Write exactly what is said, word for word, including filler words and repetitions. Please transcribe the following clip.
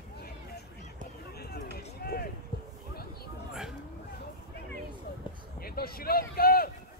Nie do środka!